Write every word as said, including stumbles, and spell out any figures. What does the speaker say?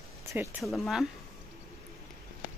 Tırtılımın.